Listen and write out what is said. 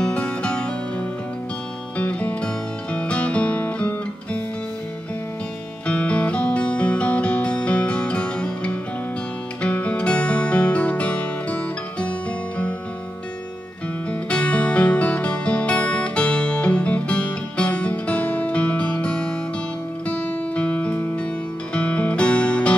(no speech)